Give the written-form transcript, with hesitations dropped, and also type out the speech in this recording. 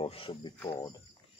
Should be poured.